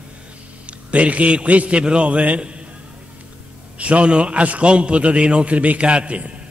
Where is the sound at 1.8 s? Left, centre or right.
Right.